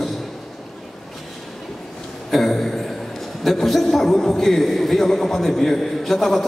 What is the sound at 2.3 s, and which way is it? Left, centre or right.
A man's voice, centre.